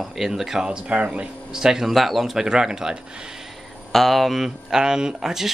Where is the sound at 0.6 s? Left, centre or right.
Centre.